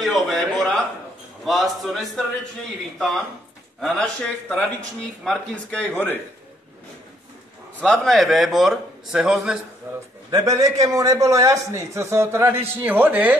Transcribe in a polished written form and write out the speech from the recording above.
Vévora vás co nejsrdečněji vítám na našich tradičních martinských hodech. Slavné Vébor se ho znes... Kdyby někomu nebylo jasný, co jsou tradiční hody,